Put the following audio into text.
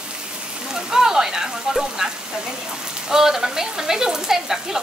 มันก็อร่อยนะ มันก็นุ่มนะ แต่ไม่เหนียว เออแต่มันไม่ใช่วุ้นเส้นแบบที่เรา